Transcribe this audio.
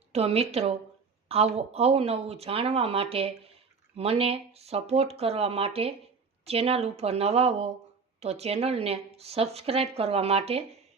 તો મિત્રો, આવું અવનવું જાણવા માટે, મને સપોર્ટ કરવા માટે ચેનલ ઉપર નવા હો તો ચેનલને સબસ્ક્રાઈબ કરવા માટે.